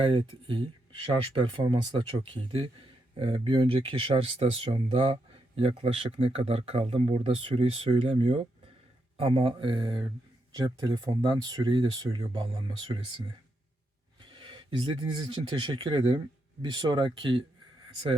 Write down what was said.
Gayet iyi. Şarj performansı da çok iyiydi. Bir önceki şarj istasyonunda yaklaşık ne kadar kaldım? Burada süreyi söylemiyor. Ama cep telefondan süreyi de söylüyor, bağlanma süresini. İzlediğiniz için teşekkür ederim. Bir sonraki